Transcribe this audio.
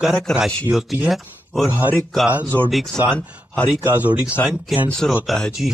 कर्क राशि होती है और हर एक का zodiac sign cancer होता है। जी।